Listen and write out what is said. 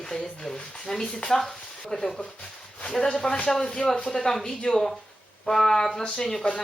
Это я сделаю. На месяцах. Я даже поначалу сделала какое-то там видео по отношению к одному.